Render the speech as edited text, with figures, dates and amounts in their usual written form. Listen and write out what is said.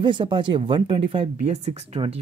Apache 125 BS6 20।